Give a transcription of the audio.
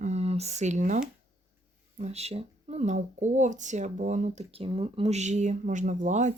сильно. Наші, ну, науковці або, ну, такі мужі, можновладці.